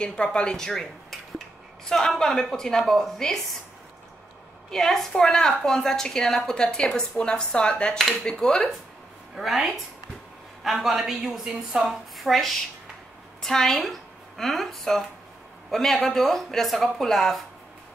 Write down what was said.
Properly drained. So I'm going to be putting about this. Yes, 4.5 pounds of chicken, and I put a tablespoon of salt. That should be good, right? I'm going to be using some fresh thyme. So what me I gonna do? I just gonna pull off.